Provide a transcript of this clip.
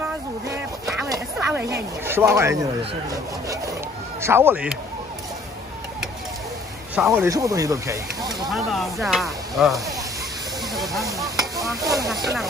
肉才8块，18块钱一斤。 18块钱一斤了，沙窝里，沙窝里什么东西都便宜。是啊。啊。啊，算了吧，算了。